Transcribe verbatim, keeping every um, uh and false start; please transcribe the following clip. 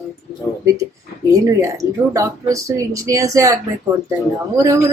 ವಿದ್ಯೆ ಏನು ಎಲ್ಲರೂ ಡಾಕ್ಟರ್ಸು ಇಂಜಿನಿಯರ್ಸೇ ಆಗಬೇಕು ಅಂತ ಇಲ್ಲ. ಅವರವರ.